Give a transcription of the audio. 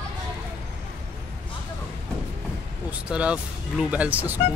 उस तरफ blue bells school.